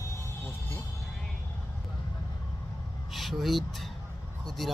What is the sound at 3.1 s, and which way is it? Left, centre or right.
Speech, centre.